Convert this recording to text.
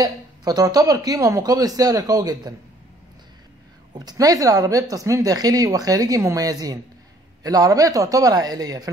فتعتبر قيمة مقابل سعر قوي جدا. وبتتميز العربية بتصميم داخلي وخارجي مميزين. العربية تعتبر عائلية. في.